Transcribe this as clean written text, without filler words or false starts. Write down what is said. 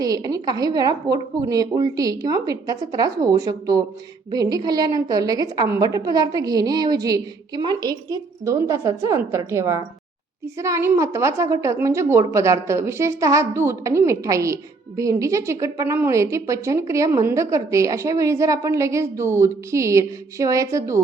आणि काही वेळा पोट फुगणे, उलटी किंवा पित्ताचा त्रास होऊ शकतो. भेंडी खाल्ल्यानंतर लगेच आंबट पदार्थ घेण्याऐवजी किमान 1 ते 2 तासाचं अंतर ठेवा. तिसरा आणि महत्त्वाचा घटक म्हणजे गोड पदार्थ, विशेषतः दूध आणि मिठाई. भेंडीच्या चिकटपणामुळे ती पचनक्रिया मंद करते. अशा वेळी जर आपण लगेच दूध, खीर, शेवयाचं दूध.